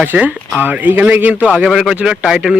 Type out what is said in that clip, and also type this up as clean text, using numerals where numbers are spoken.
আছে। আর এইখানে কিন্তু আগেবারে করেছিল টাইটান।